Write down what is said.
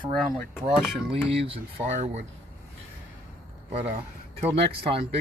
Around like brush and leaves and firewood. But till next time, big.